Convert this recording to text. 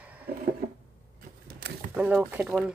My little kid one.